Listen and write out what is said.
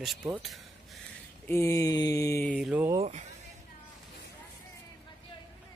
Spot. Y luego.